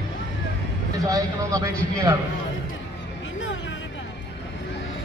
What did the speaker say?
സഹായിക്കണമെന്ന് അപേക്ഷിക്കുകയാണ്.